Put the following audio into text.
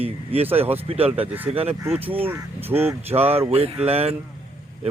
ESI হসপিটালটা আছে, সেখানে প্রচুর ঝোপঝাড়, ওয়েটল্যান্ড।